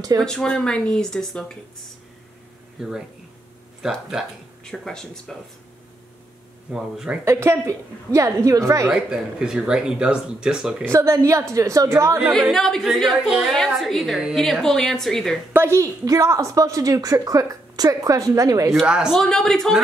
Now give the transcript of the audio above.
Two. Which one of my knees dislocates? Your right knee. That knee. Trick questions both. Well, I was right. It can't be. Yeah, he was right. I was right then, because your right knee does dislocate. So then you have to do it. So draw a number. Wait, no, because he didn't fully answer either. He didn't fully answer either. But you're not supposed to do trick questions anyways. You asked. Well, nobody told me.